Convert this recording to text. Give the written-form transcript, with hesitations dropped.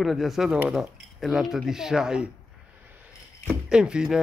Una di Asadora e l'altra di Shai. E infine.